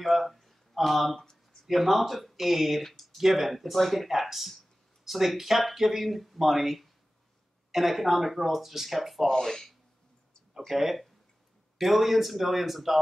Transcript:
The amount of aid given, it's like an X. So they kept giving money, and economic growth just kept falling. Okay? Billions and billions of dollars.